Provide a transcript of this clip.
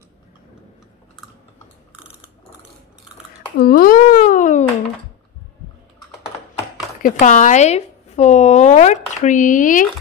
Ooh. Okay, 5, 4, 3.